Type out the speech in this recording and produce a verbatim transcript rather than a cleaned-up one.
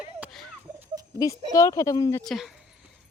বিস্তর খেতে মন যাচ্ছে।